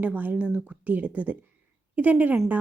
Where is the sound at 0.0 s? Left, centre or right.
Right.